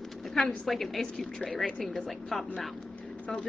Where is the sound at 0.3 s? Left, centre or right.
Centre.